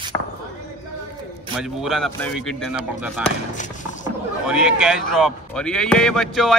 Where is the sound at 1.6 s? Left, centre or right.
Centre.